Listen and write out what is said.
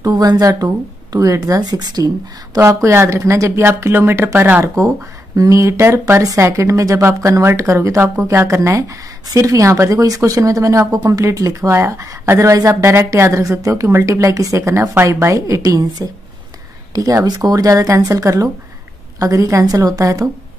2 1 जा 2, 2 8 जा 16। तो आपको याद रखना है जब भी आप kilometre per hour को मीटर पर सेकंड में जब आप कन्वर्ट करोगे तो आपको क्या करना है, सिर्फ यहाँ पर देखो इस क्वेश्चन में तो मैंने आपको कंप्लीट लिखवाया, अदरवाइज आप डायरेक्ट याद रख सकते हो कि मल्टीप्लाई किससे करना है, 5/18 से। ठीक है, अब इसको और ज्यादा कैंसिल कर लो, अगर ये कैंसिल होता है तो।